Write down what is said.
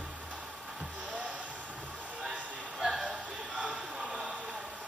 Yes. Nice deep breath. Big mouth.